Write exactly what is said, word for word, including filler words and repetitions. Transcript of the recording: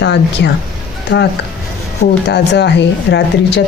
ताक घ्या. ताक? हो, ताजं आहे. रात्रीच्या.